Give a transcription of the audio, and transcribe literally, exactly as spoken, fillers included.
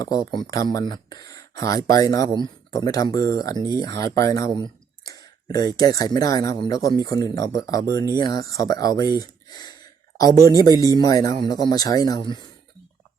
แล้วก็ผมทำมัน หายไปนะครับผมผมได้ทำเบอร์อันนี้หายไปนะครับผม เลยแก้ไขไม่ได้นะครับผมแล้วก็มีคนอื่นเอาเบอร์เอาเบอร์นี้นะเขาไปเอาไป เอาเบอร์นี้ไปรีใหม่นะครับผมแล้วก็มาใช้นะครับผม